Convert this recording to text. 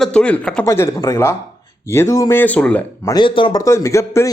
தொழில்? கட்ட பஞ்சாயத்து பண்ணுறீங்களா? எதுவுமே சொல்லலை. மணிரத்னம் படத்தில் மிகப்பெரிய.